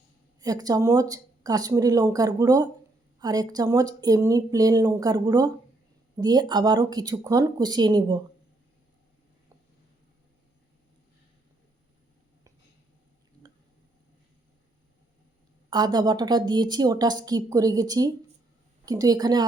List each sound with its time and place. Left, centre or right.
0.3 s a woman's voice: centre
15.7 s a woman's voice: centre